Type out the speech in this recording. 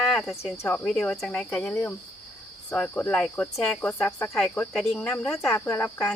ถ้าชื่นชอบวิดีโอจังไดก็อย่าลืม ซอยกดไลค์กดแชร์กด Subscribe กดกระดิ่งนำเด้อจ้าเพื่อรับการ